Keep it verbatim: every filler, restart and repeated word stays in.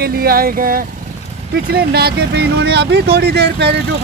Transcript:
लिए आए गए। पिछले नाके पे इन्होंने अभी थोड़ी देर पहले जो।